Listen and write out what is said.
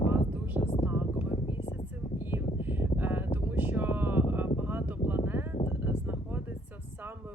Вас дуже знаковим місяцем, і тому що багато планет знаходиться саме.